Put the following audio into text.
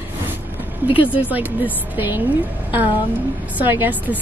Because there's like this thing. So I guess this